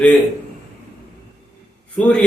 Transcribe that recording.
சூரிய.